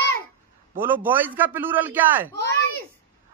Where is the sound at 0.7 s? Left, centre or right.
Centre.